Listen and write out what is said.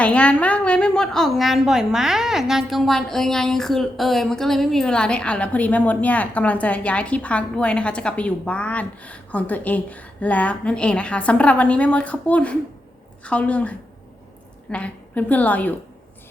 งานมากเลยแม่มดออกงานบ่อยมาก งานกลางวันเอยงานกลางคืนเอยมันก็เลยไม่มีเวลาได้อ่านแล้วพอดีแม่มดเนี่ยกำลังจะย้ายที่พักด้วยนะคะ จะกลับไปอยู่บ้านของตัวเองแล้วนั่นเองนะคะสำหรับวันนี้แม่มดข้าวปุ้น เข้าเรื่องเลย นะเพื่อนๆรออยู่